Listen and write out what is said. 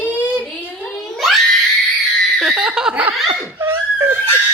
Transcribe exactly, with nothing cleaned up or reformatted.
Ram.